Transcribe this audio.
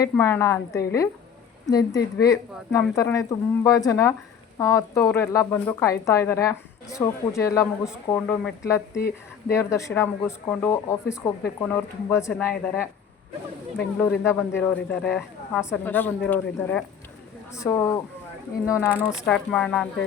Wait ಮಾಡೋಣ ಅಂತೇಳಿ ನಿಂತಿದ್ವಿ. ನಮ್ಮ ಥರನೇ ತುಂಬ ಜನ ಹತ್ತೋರು ಎಲ್ಲ ಬಂದು ಕಾಯ್ತಾ ಇದ್ದಾರೆ. ಸೊ ಪೂಜೆ ಎಲ್ಲ ಮುಗಿಸ್ಕೊಂಡು, ಮೆಟ್ಲತ್ತಿ ದೇವ್ರ ದರ್ಶನ ಮುಗಿಸ್ಕೊಂಡು ಆಫೀಸ್ಗೆ ಹೋಗಬೇಕು ಅನ್ನೋರು ತುಂಬ ಜನ ಇದ್ದಾರೆ. ಬೆಂಗಳೂರಿಂದ ಬಂದಿರೋರಿದ್ದಾರೆ, ಹಾಸನಿಂದ ಬಂದಿರೋರಿದ್ದಾರೆ. ಸೊ ಇನ್ನು ನಾನು ಸ್ಟಾರ್ಟ್ ಮಾಡೋಣ ಅಂತೇಳಿ.